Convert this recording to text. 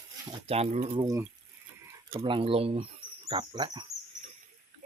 อาจารย์ลุง กำลังลงกลับแล้ว